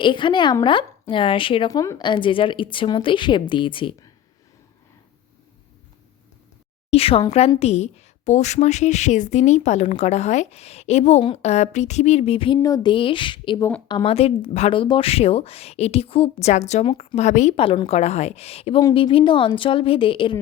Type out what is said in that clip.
এখানে আমরা সেরকম যে যার ইচ্ছে মতোই শেপ দিয়েছি। এই সংক্রান্তি পৌষ মাসের শেষ দিনেই পালন করা হয় এবং পৃথিবীর বিভিন্ন দেশ এবং আমাদের ভারতবর্ষেও এটি খুব জাঁকজমকভাবেই পালন করা হয় এবং বিভিন্ন অঞ্চলভেদে এর।